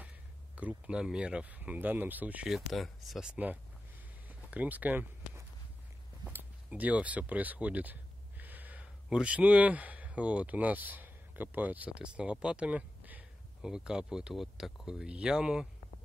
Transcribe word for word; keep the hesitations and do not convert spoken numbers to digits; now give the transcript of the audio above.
Крупномеров. В данном случае это сосна крымская. Дело все происходит вручную. Вот у нас копают, соответственно, лопатами. Выкапывают вот такую яму.